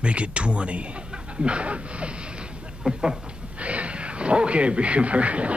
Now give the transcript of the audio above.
Make it 20. Okay, Beaver.